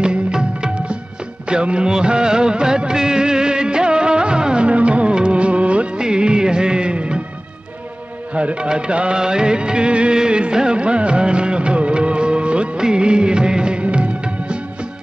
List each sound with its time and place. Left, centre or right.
0.0 s music: right
1.5 s music of bollywood: right
8.4 s music: right
12.8 s music of bollywood: right
13.8 s music: right